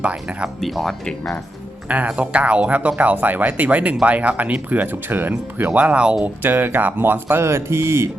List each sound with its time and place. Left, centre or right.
0.0 s speech: centre
0.6 s speech: centre
1.9 s speech: right
6.4 s speech: right